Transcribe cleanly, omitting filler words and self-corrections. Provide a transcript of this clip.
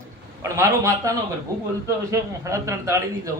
પણ મારો માતાનો પ્રભુ બોલતો હશે, હું 3.5 દાડીની જવું.